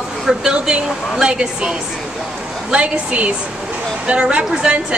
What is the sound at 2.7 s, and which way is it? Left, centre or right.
A woman's voice, right.